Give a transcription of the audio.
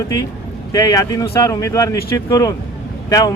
होती. त्या यादीनुसार उमेदवार निश्चित करून त्या.